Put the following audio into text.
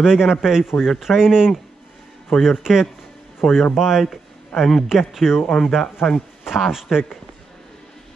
They're gonna pay for your training, for your kit, for your bike, and get you on that fantastic.